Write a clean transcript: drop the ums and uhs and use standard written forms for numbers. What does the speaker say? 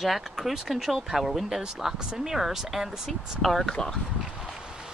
Jack, cruise control, power windows, locks, and mirrors, and the seats are cloth.